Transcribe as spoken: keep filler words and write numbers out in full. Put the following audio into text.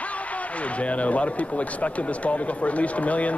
And a lot of people expected this ball to go for at least a million.